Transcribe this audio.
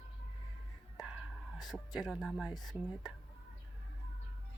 다 숙제로 남아 있습니다.